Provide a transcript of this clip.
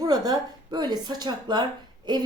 Burada böyle saçaklar ev.